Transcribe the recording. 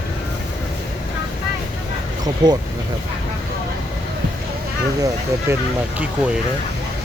ข้าวโพดนะครับ นี่ก็จะเป็นหมากกี้กล้วยนะ